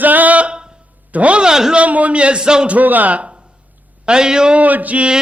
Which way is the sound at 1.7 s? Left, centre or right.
Right.